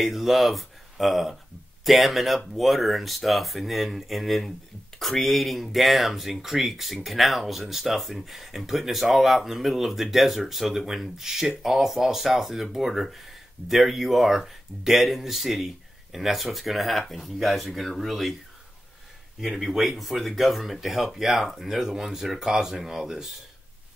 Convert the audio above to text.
Love damming up water and stuff, and then creating dams and creeks and canals and stuff, and putting us all out in the middle of the desert so that when shit all falls south of the border, there you are, dead in the city. And that's what's going to happen. You guys are going to really, you're going to be waiting for the government to help you out, and they're the ones that are causing all this.